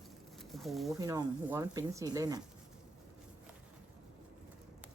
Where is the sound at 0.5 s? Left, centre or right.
Centre.